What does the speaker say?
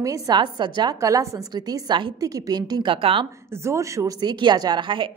में साज सज्जा, कला संस्कृति, साहित्य की पेंटिंग का काम जोर शोर से किया जा रहा है।